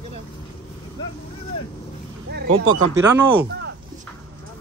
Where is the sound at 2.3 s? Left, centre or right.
Right.